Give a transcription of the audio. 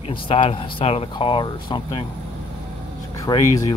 Inside of the side of the car or something. It's crazy.